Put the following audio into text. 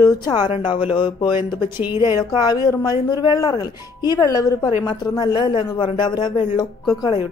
ചാറുണ്ടാവുമല്ലോ, ഇപ്പോൾ എന്തിപ്പോൾ ചീരയിലൊക്കെ ആവി കയറുമ്പോൾ അതിൽ നിന്നൊരു വെള്ളം ഇറങ്ങില്ല. ഈ വെള്ളം ഇവർ പറയും അത്ര നല്ലതല്ല എന്ന് പറഞ്ഞിട്ട് അവർ ആ വെള്ളമൊക്കെ കളയും.